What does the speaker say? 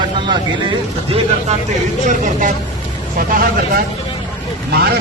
गेले तर जे करतात ते रीतसर करतात, स्वतः करतात. महाराष्ट्र.